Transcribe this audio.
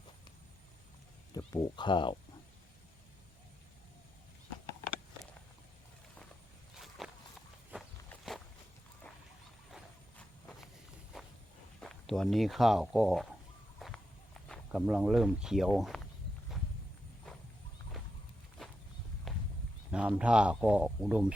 จะปลูกข้าว ตอนนี้ข้าวก็กำลังเริ่มเขียว น้ำท่าก็อุดม